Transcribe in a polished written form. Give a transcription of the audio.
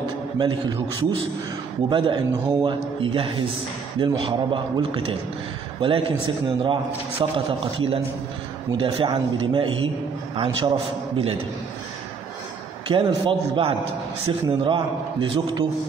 ملك الهكسوس، وبدأ إن هو يجهز للمحاربة والقتال، ولكن سقنن رع سقط قتيلا مدافعا بدمائه عن شرف بلاده. كان الفضل بعد سقنن رع لزوجته.